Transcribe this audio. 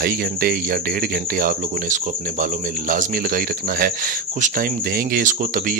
2.5 घंटे या 1.5 घंटे आप लोगों ने इसको अपने बालों में लाजमी लगाई रखना है। कुछ टाइम देंगे इसको तभी।